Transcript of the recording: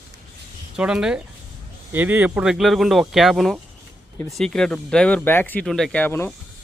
చూడండి, ఇది ఎప్పుడు రెగ్యులర్గా ఉండే ఒక క్యాబ్ను, ఇది secret driver back seat ఉండే క్యాబ్ను.